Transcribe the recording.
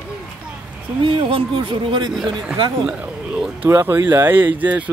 তুমি অখন শুরু করি দিছো নি? রাখো। না, তোরা কইলাই, এই যে।